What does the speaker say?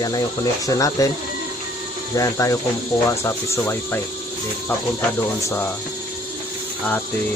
Yan na yung connection natin. Diyan tayo kumukuha sa piso wifi. Then papunta doon sa ating